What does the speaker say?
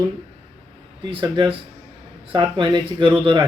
ती सध्या 7 महिन्याची गरोदर आहे.